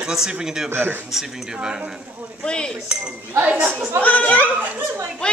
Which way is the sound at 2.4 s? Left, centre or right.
Centre.